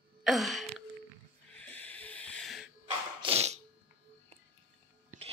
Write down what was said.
Ugh.